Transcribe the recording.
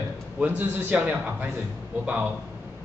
文字是向量啊，拍谢，我把。